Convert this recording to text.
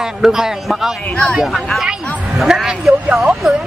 Đường phèn, mật ong. Mật ong. Nên em dụ dỗ người.